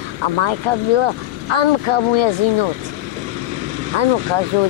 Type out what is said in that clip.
A majka bila, ajmo ka mujezinovci. Ajmo, kaže,